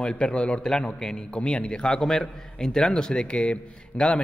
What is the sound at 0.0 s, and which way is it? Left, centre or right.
Speech, left.